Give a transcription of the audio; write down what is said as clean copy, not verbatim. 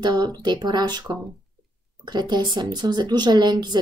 To tutaj porażką, kretesem. Są za duże lęki, za